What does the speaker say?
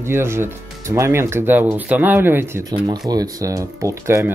Держит. В момент, когда вы устанавливаете, он находится под камерой.